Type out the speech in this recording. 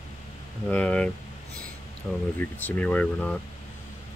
I don't know if you can see me wave or not.